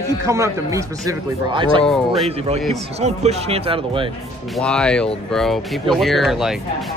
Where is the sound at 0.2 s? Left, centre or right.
Centre.